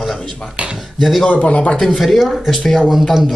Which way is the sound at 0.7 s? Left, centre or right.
Centre.